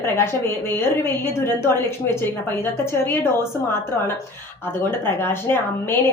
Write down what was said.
പ്രകാശ് വേറൊരു വലിയ ദുരന്തമാണ് ലക്ഷ്മി വെച്ചിരിക്കുന്നത്. അപ്പൊ ഇതൊക്കെ ചെറിയ ഡോസ് മാത്രമാണ്. അതുകൊണ്ട് പ്രകാശിനെ അമ്മേനെ